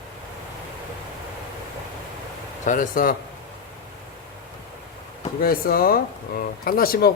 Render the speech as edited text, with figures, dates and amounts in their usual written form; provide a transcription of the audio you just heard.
잘했어. 수고했어. 하나씩 먹.